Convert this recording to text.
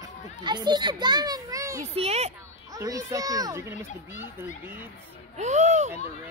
I see the diamond ring. You see it? 30 seconds. You're gonna miss the bead, the beads, and the ring.